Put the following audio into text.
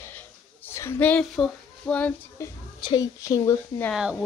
So now for front taking with now.